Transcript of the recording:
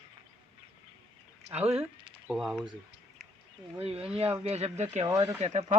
આવું છે? ઓ, આવું છું. ઓય, એની આ બે શબ્દ કહેવા હોય તો કહેતા.